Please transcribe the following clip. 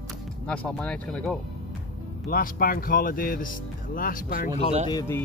And that's how my night's gonna go. Last bank holiday, this last bank holiday of the